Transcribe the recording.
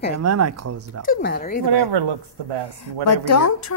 And then I close it up. Doesn't matter either way. Whatever looks the best. But don't try.